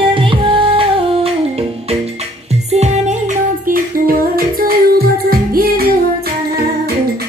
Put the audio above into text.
See, I may not give the world to you, but I'll give you what I have.